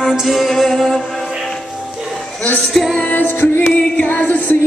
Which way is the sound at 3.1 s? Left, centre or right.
Left.